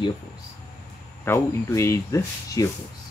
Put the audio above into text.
Shear force. Tau into A is the shear force.